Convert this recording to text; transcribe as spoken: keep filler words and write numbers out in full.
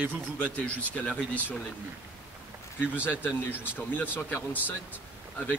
Et vous vous battez jusqu'à la reddition de l'ennemi. Puis vous êtes amené jusqu'en mille neuf cent quarante-sept avec